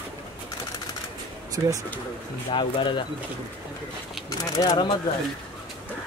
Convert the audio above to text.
जा, उभा राहा, जा. आरामात जा.